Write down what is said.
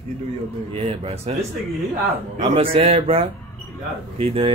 You do your thing. Yeah, bro. This nigga, he got it, bro. I'ma say it, bro. He got it, bro. He done.